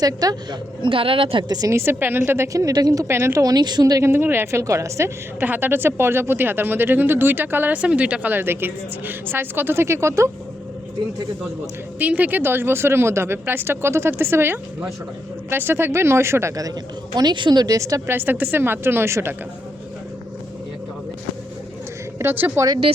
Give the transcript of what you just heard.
একটা গারারা থাকতেছে। নিচের প্যানেলটা দেখেন, এটা কিন্তু প্যানেলটা অনেক সুন্দর, এখান থেকে র্যাফেল করা আছে। এটা হাতাটা হচ্ছে প্রজাপতি হাতার মধ্যে। এটা কিন্তু দুইটা কালার আছে, আমি দুইটা কালার দেখিয়ে দিচ্ছি। সাইজ কত থেকে কত? 3 থেকে 10 বছর। 3 থেকে 10 বছরের মধ্যে হবে। প্রাইসটা কত থাকতেছে ভাইয়া? 900 টাকা। প্রাইসটা থাকবে 900 টাকা। দেখেন অনেক সুন্দর ড্রেসটা, প্রাইস থাকতেছে মাত্র 900 টাকা। এই একটা হবে। এটা হচ্ছে পরের ড্রেস।